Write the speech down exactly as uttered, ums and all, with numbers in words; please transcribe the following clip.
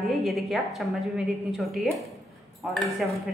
ये देखिए आप, चम्मच भी मेरी इतनी छोटी है। और इसे हम फिर।